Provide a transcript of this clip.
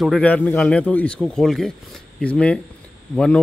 छोटे टायर निकालने हैं तो इसको खोल के इसमें 1।